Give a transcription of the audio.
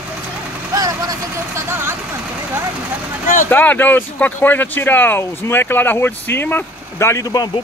Bora, bora fazer de cada lado, mano. Que é melhor, não sabe mais. Tá, qualquer coisa tira os moleques lá da rua de cima, dali do bambu.